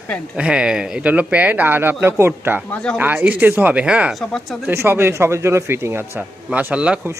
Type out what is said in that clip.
হ্যাঁ, এটা হলো প্যান্ট আর আপনার কোটটা আর স্টিচ হবে। হ্যাঁ, সবের জন্য ফিটিং। আচ্ছা, মাশাআল্লাহ খুব।